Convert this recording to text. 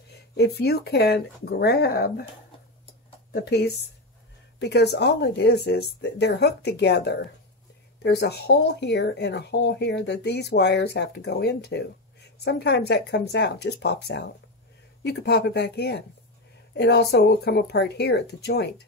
If you can grab the piece, because all it is is they're hooked together. There's a hole here and a hole here that these wires have to go into. Sometimes that comes out, just pops out. You could pop it back in. It also will come apart here at the joint.